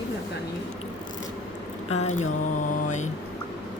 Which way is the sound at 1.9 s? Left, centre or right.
Left.